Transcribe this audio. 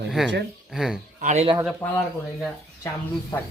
হ্যাঁ। আর এলা হচ্ছে পালার করে, এলা চামলুজ থাকবে।